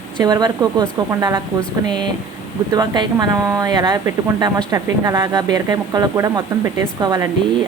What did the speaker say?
చివరి వరకు కోసుకోకుండా అలా కోసుకుని గుత్తి వంకాయకి మనం ఎలా పెట్టుకుంటామో స్టఫింగ్ అలాగా బీరకాయ ముక్కలు కూడా మొత్తం పెట్టేసుకోవాలండి.